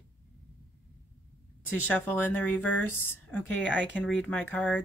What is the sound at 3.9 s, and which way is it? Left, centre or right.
Speech, centre.